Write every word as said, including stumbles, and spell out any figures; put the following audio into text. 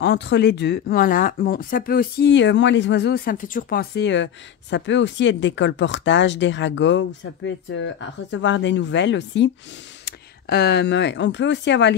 Entre les deux, voilà. Bon, ça peut aussi, euh, moi les oiseaux, ça me fait toujours penser, euh, ça peut aussi être des colportages, des ragots, ou ça peut être euh, recevoir des nouvelles aussi. Euh, on peut aussi avoir